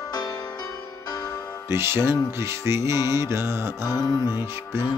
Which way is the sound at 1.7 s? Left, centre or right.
Right.